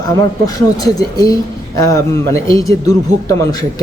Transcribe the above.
আমার প্রশ্ন হচ্ছে যে এই মানে এই যে দুর্ভোগটা মানুষের।